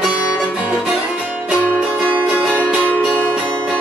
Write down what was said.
(no speech)